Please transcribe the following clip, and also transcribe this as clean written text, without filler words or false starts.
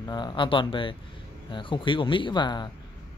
An toàn về không khí của Mỹ và.